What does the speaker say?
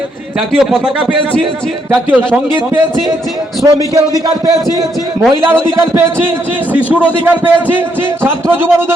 জাতীয় পতাকা পেয়েছি, জাতীয় সঙ্গীত পেয়েছি, শ্রমিকের অধিকার পেয়েছি, মহিলার অধিকার পেয়েছি, শিশুর অধিকার পেয়েছি, ছাত্র যুবার।